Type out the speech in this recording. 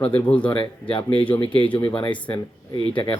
আপনাদের ভুল ধরে যে আপনি এই জমিকে এই জমি বানাইছেন, এই টাকায়।